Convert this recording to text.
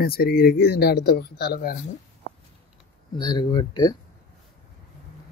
சரி இருக்குது. இதுண்ட அடுத்த பக்கத்தால் பாருங்க, இந்த இருக்கு வெட்டு.